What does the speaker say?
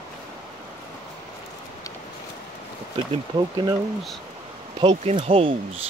Up in them Poconos, poking holes.